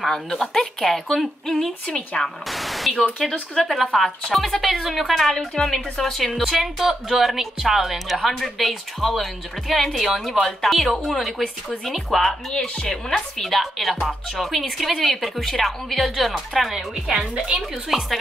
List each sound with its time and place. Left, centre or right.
0.0 s a woman's voice: centre
1.9 s speech: left
2.2 s static: centre
3.6 s a woman's voice: centre
6.5 s speech: centre
16.7 s speech: centre